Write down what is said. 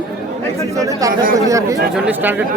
46 target.